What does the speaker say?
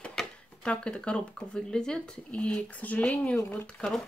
Так эта коробка выглядит. И, к сожалению, вот коробка.